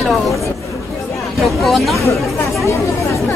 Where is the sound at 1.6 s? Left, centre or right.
Centre.